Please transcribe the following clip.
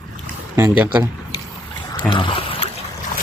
Yan, dyan ka lang. Yan.